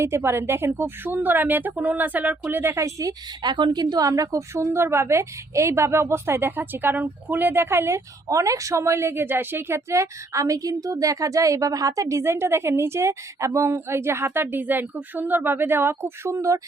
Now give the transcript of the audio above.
নিতে পারেন। দেখেন খুব সুন্দর, আমি এতক্ষণ ওড়না সেলার খুলে দেখাইছি, এখন কিন্তু আমরা খুব সুন্দরভাবে এইভাবে অবস্থায় দেখাচ্ছি, কারণ খুলে দেখাইলে অনেক সময় লেগে যায়। সেই ক্ষেত্রে আমি কিন্তু দেখা যায় এইভাবে হাতের ডিজাইনটা দেখেন নিচে, এবং এই যে হাতার ডিজাইন খুব সুন্দরভাবে দেওয়া, খুব সুন্দর।